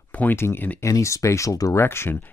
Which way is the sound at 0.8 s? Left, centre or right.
Left.